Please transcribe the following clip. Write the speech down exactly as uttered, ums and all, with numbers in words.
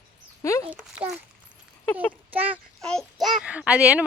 ಹ್ಞೂ, ಅದೇನು?